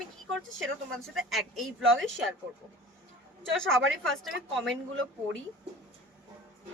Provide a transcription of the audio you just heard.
কি করছি সেটা তোমাদের সাথে এই ব্লগে শেয়ার করবো। চলো সবারই ফার্স্ট আমি কমেন্টগুলো পড়ি।